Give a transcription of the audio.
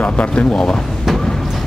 La parte nuova.